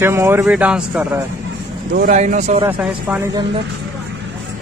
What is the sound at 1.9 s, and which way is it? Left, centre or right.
Speech, right.